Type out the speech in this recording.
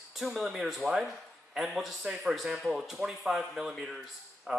2 millimeters wide, and we'll just say, for example, 25 millimeters.